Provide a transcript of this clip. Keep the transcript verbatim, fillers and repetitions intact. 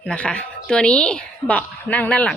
นะคะ ตัวนี้เบาะนั่งด้านหลัง